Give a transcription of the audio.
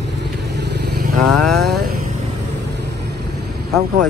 Đấy. Không, không phải.